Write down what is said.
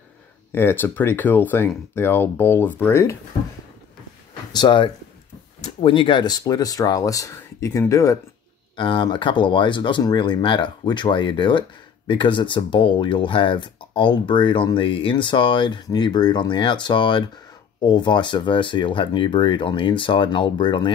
Yeah, it's a pretty cool thing, the old ball of brood. So when you go to split Australis, you can do it a couple of ways. It doesn't really matter which way you do it, because it's a ball. You'll have old brood on the inside, new brood on the outside, or vice versa. You'll have new brood on the inside and old brood on the